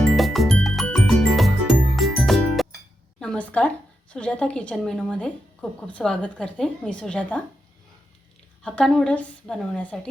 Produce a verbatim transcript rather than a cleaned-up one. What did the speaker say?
नमस्कार, सुजाता किचन मेनूमध्ये खूप खूप स्वागत करते. मी सुजाता. हक्का नूडल्स बनवण्यासाठी.